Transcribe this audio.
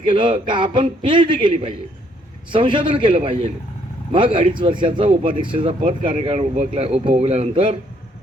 केलं का आपण PhD केली पाहिजे, संशोधन केलं पाहिजे. मग 2.5 वर्षाचं उपाध्यक्षाचं पद कार्यकाळ उपभोगल्यानंतर.